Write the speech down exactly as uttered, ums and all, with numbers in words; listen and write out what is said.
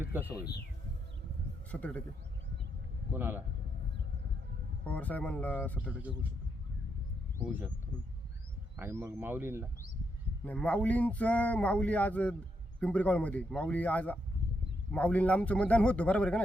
कसं होईल? सत्तर टक्के. कोणाला? पवार साहेबांना सत्तर टक्के होऊ शकतो. होऊ शकतो. आणि मग माऊलींना? नाही, माऊलींचं माऊली आज पिंपरी काळमध्ये माऊली आज माऊलींना आमचं मतदान होतं, बरोबर आहे का नाही?